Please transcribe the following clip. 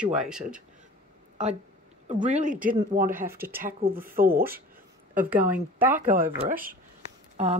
I really didn't want to have to tackle the thought of going back over it.